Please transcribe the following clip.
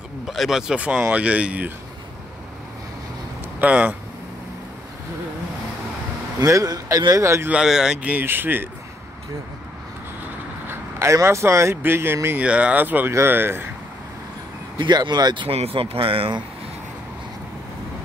About your phone I gave you. And that's how you like that, I ain't getting you shit. Yeah. Hey, my son, he bigger than me, yeah. I swear to God. He got me like 20 some pounds.